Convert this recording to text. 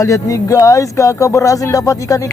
Lihat nih guys, kakak berhasil dapat ikan.